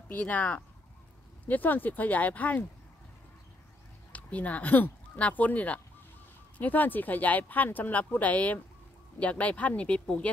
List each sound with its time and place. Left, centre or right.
0.1 s speech: left
4.1 s speech: left